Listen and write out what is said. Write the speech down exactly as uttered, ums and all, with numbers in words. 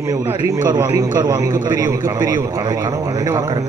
ஒரு dream car dream car வாங்க மிகப்பெரிய மிகப்பெரிய ஒரு கனவு கனவு நனவாக்குற.